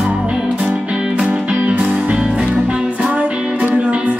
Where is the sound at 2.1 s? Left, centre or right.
Centre.